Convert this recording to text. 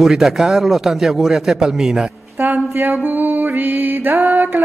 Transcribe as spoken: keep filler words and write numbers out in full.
Auguri da Carlo, tanti auguri a te Palmina. Tanti auguri da